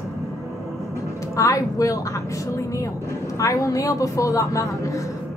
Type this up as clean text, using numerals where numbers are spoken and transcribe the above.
I will actually kneel. I will kneel before that man.